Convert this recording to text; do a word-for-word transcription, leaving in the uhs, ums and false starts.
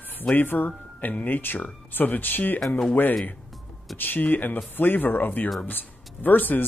Flavor and nature. So the qi and the wei, the qi and the flavor of the herbs, versus